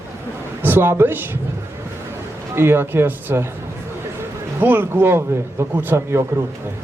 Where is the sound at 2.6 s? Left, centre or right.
Right.